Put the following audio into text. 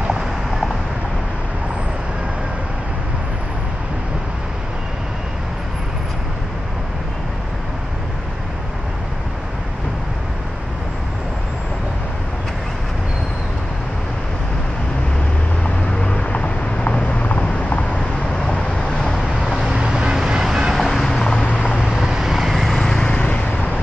(no speech)